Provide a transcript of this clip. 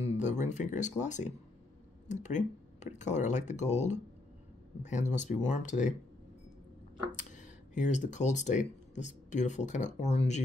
The ring finger is glossy. Pretty, pretty color. I like the gold. Hands must be warm today. Here's the cold state. This beautiful kind of orangey.